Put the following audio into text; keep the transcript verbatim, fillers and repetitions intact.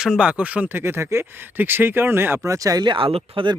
বা আকর্ষণ থেকে থাকে। ঠিক সেই কারণে আপনারা চাইলে আলোক ফাঁদের।